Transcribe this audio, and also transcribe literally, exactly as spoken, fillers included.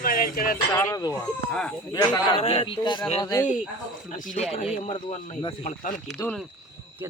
તારે જોવાનું. હા. બે ટકા. તારે તો ઘેર જઈ અને છોકરાને અમારે જોવાનું નહીં. પણ તને કીધું ને કે.